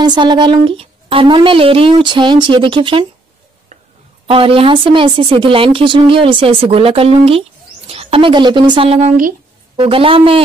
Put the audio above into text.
निशान लगा लूंगी। आर्महोल में ले रही हूँ 6 इंच, ये देखिए फ्रेंड। और यहाँ से मैं ऐसी सीधी लाइन खींच लूंगी और इसे ऐसे गोला कर लूंगी। अब मैं गले पे निशान लगाऊंगी। वो गला मैं